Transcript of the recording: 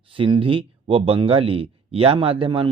सिंधी व बंगाली या माध्यमांमध्ये.